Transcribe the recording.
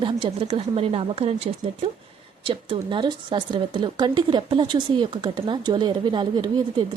చంద్రగ్రహణం అని నామకరణం చేసినట్లు చెప్తూ ఉన్నారు శాస్త్రవేత్తలు. కంటికి రెప్పలా చూసే ఈ యొక్క ఘటన జూలై 24, 25 తేదీల.